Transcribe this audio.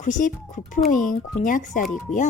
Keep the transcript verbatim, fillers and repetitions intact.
구십구 퍼센트인 곤약쌀이고요.